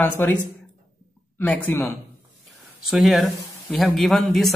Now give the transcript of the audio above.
Transfer is maximum. So here we have given this.